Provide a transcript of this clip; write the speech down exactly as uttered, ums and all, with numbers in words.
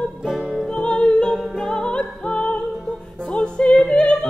Vengo all'ombra accanto, sol si.